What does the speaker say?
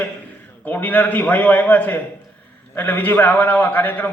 કોડીનારથી ભાઈઓ આવ્યા છે, એટલે વિજયભાઈ આવા નવા કાર્યક્રમ.